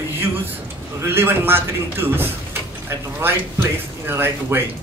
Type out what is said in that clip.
Use relevant marketing tools at the right place in the right way.